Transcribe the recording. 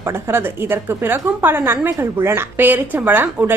படுகிறது. இதற்கு பிறகும் பல நன்மைகள் உள்ளன. பேரிச்சம்பழம் உடல்